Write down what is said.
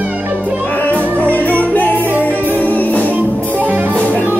I'll call your name.